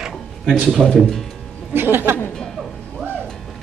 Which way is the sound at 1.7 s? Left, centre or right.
Right.